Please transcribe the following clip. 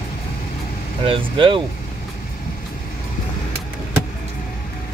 Let's go.